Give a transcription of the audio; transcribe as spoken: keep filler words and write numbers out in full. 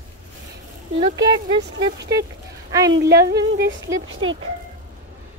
Look at this lipstick. I'm loving this lipstick.